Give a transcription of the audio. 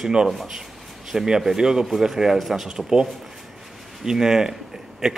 Συνόρων μας. Σε μια περίοδο που δεν χρειάζεται να σας το πω, είναι